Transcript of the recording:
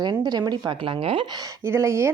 ரெண்டு ரெமெடி பார்க்கலாங்க. இதில்.